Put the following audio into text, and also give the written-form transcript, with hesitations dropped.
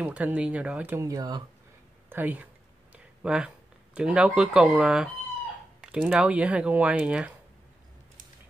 Một thanh niên nào đó trong giờ thi. Và trận đấu cuối cùng là trận đấu giữa hai con quay này nha.